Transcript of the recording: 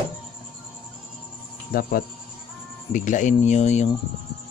Dapat biglain nyo yung